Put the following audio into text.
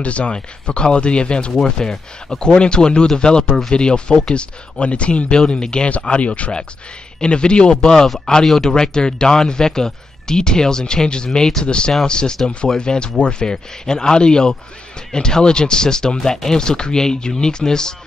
Design for Call of Duty Advanced Warfare, according to a new developer video focused on the team building the game's audio tracks. In the video above, audio director Don Vecca details and changes made to the sound system for Advanced Warfare, an audio intelligence system that aims to create uniqueness